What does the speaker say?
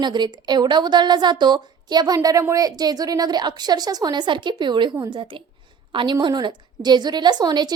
नगरीत एवढा उधळला जातो की या भंडाऱ्यामुळे जेजुरी नगरी अक्षरशः सोन्यासारखी पिवळी होऊन जाते आणि म्हणूनच जेजुरीला सोन्याची.